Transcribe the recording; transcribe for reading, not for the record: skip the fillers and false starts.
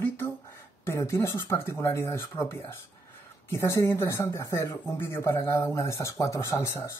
Pero tiene sus particularidades propias. Quizás sería interesante hacer un vídeo para cada una de estas cuatro salsas.